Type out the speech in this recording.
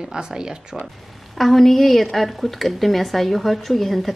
አሳያችኋለሁ። አሁን ይሄ የጣድኩት ቅድም ያሳየኋችሁ ይህን።